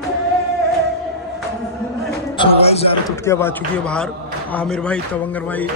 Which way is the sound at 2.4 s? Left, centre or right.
Left.